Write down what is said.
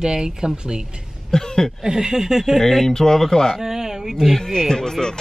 Day complete. Ain't even 12 o'clock. Yeah, we did good. What's up?